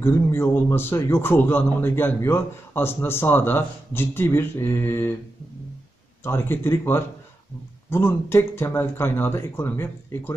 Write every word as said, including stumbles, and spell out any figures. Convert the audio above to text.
Görünmüyor olması yok olduğu anlamına gelmiyor. Aslında sahada ciddi bir e, hareketlilik var. Bunun tek temel kaynağı da ekonomi. Ekonomi.